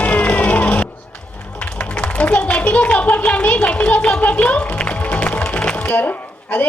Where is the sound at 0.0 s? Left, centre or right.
Left.